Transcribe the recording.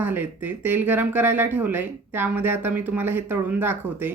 झालेत ते. तेल गरम करायला ठेवलं आहे, त्यामध्ये आता मी तुम्हाला हे तळून दाखवते.